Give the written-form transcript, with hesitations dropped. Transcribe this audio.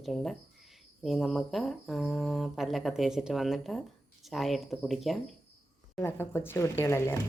ഇനി നമുക്ക് പല്ലൊക്കെ തേച്ചിട്ട് വന്നിട്ട് ചായ എടുത്ത് കുടിക്കാം. കുട്ടികളൊക്കെ കൊച്ചു കുട്ടികളല്ലേ.